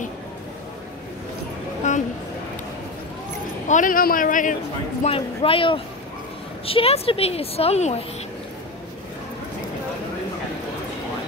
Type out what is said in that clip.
I don't know my rail. She has to be here somewhere.